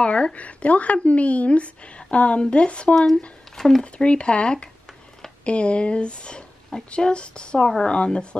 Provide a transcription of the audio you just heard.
They all have names. This one from the 3-pack is, I just saw her on this